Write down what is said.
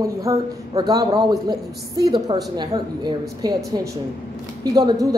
You hurt, or God would always let you see the person that hurt you, Aries. Pay attention. He's going to do that.